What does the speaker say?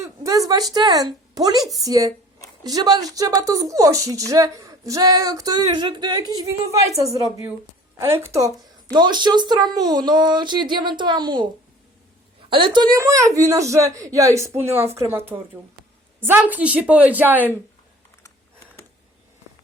Wezwać policję. Trzeba to zgłosić, że ktoś jakiś winowajca zrobił. Ale kto? No siostra Mu, no czyli diamentowa Mu. Ale to nie moja wina, że ja ich spłynęłam w krematorium. Zamknij się, powiedziałem!